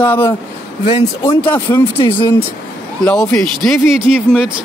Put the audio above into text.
Habe, wenn es unter 50 sind, laufe ich definitiv mit.